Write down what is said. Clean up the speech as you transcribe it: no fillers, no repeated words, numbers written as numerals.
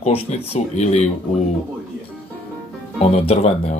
Košnicu ili u ono drvene.